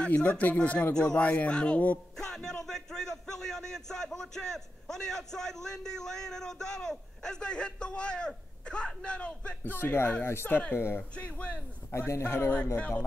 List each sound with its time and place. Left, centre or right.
0.1 s a man's voice: left
2.1 s a man's voice: centre
9.6 s a man's voice: left
10.2 s a man's voice: left
11.1 s a man's voice: centre
11.9 s a man's voice: left
12.7 s a man's voice: left